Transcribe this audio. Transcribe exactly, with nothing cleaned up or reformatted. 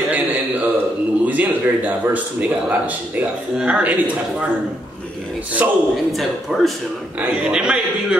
And and uh, Louisiana's very diverse too. They got a lot of shit. They got food, any type of food. Any type, Soul. Any type of person. Like, Yeah, they might be.